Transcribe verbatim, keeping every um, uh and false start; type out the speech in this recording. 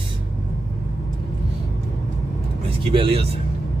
Mas que beleza.